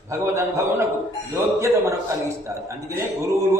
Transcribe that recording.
భగవద్ అనుభవమునకు యోగ్యత మనకు కలిగిస్తారు. అందుకనే గురువులు.